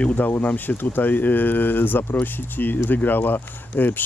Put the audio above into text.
Udało nam się tutaj zaprosić i wygrała.